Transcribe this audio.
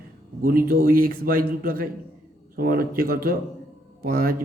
গুণিত ওই x by 2 টাকাই সমান হচ্ছে কত? 5।